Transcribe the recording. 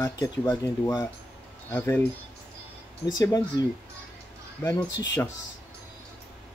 Makèt yo pa gen dwa avè l. Mesye bandi yo, ba nou ti chans.